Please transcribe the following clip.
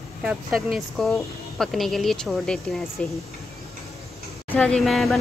तब तक मैं इसको पकने के लिए छोड़ देती हूँ ऐसे ही। अच्छा जी, मैं।